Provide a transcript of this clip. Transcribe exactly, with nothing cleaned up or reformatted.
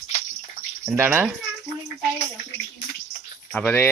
എന്താണ്? അപ്പൊ ദേ.